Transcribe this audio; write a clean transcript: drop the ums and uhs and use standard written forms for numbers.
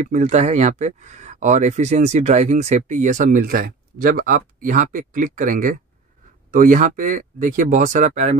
मिलता है यहाँ पे, और efficiency, driving, safety ये सब मिलता है। जब आप यहाँ पे क्लिक करेंगे तो यहाँ पे देखिए बहुत सारा पैरामीटर।